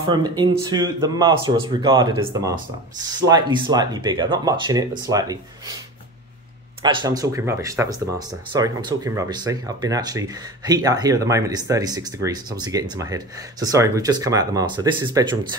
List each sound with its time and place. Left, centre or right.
0.1 s speech: centre
6.8 s speech: centre